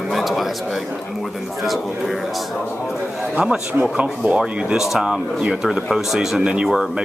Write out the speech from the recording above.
Mental aspect more than the physical appearance. How much more comfortable are you this time, through the postseason than you were maybe?